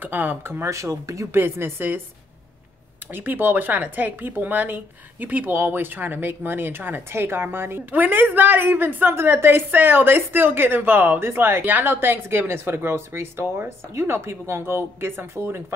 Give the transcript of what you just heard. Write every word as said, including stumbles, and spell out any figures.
Um, commercial, you businesses. You people always trying to take people money. You people always trying to make money and trying to take our money. When it's not even something that they sell, they still get involved. It's like, yeah, I know Thanksgiving is for the grocery stores. You know people gonna go get some food and